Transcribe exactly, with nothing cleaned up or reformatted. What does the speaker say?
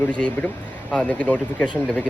ചെയ്യുമ്പോഴും ആ, നിങ്ങൾക്ക് നോട്ടിഫിക്കേഷൻ ലഭിക്കും.